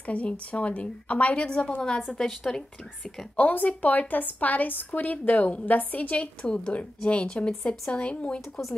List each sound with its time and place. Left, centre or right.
0.0 s a woman's voice: left; by 3.3 s centre
3.3 s a woman's voice: left
6.4 s a woman's voice: left